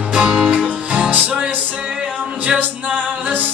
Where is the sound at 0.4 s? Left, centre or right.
Centre.